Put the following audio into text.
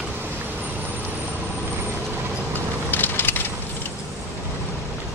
(no speech)